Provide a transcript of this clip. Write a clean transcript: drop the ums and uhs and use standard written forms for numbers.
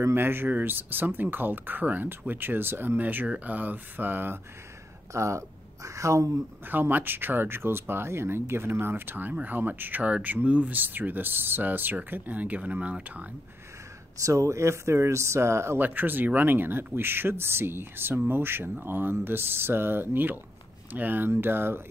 Measures something called current, which is a measure of how much charge goes by in a given amount of time, or how much charge moves through this circuit in a given amount of time. So if there's electricity running in it, we should see some motion on this needle. And